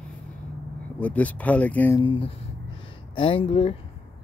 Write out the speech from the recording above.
With this Pelican angler.